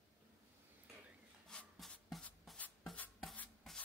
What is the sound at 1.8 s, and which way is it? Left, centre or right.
Writing, centre.